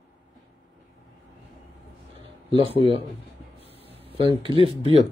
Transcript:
لا خويا، فان كليف بيض.